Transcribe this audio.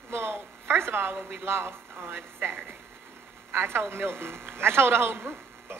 Well, first of all, when we lost on Saturday, I told Milton, I told the whole group.